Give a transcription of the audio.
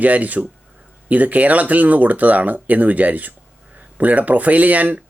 വിചാരിച്ചു ഇത് കേരളത്തിൽ നിന്ന് കൊടുത്തതാണ് എന്ന് വിചാരിച്ചു. പുള്ളിയുടെ പ്രൊഫൈൽ ഞാൻ